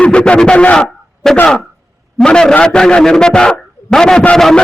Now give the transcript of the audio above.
విధంగా ఒక మన రాజ్యాంగ నిర్మాత బాబాసాహెబ్.